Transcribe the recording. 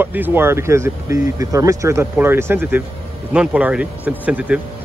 Cut these wire because the thermistor is not polarity sensitive, it's non-polarity sensitive.